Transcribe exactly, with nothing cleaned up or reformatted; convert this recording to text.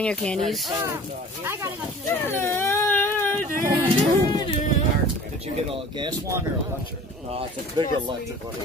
Your candies. I gotta go to the Did you get a gas one or electric? No, it's a big electric one.